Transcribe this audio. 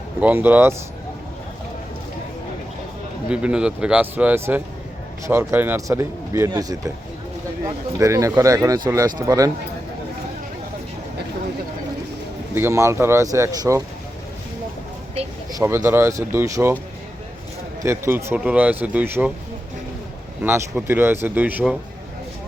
গন্ধরাজ, বিভিন্ন জাতের গাছ রয়েছে সরকারি নার্সারি বিএডিসিতে। দেরি না করে এখনই চলে আসতে পারেন। এদিকে মালটা রয়েছে 100, সবেদা রয়েছে 200, তেঁতুল ছোট রয়েছে 200, নাশপাতি রয়েছে 200।